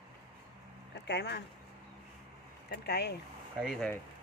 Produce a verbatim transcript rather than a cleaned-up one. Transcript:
กันไกลมา กันไกล ไก่ใส่